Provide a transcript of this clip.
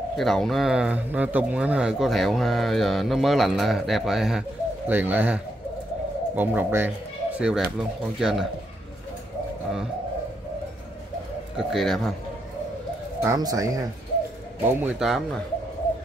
Cái đầu nó tung nó hơi có thẹo ha, giờ nó mới lành lại, đẹp lại ha, liền lại ha. Bông rồng đen siêu đẹp luôn, con trên nè. Đó. Cực kỳ đẹp không? 8 sảy ha, 48 nè.